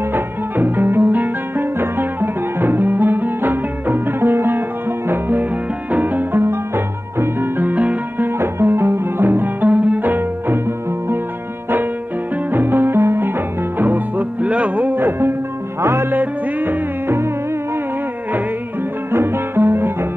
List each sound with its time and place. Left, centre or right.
0.1 s music: right
7.6 s music: right
8.4 s music: right
12.5 s music: right
19.1 s music: right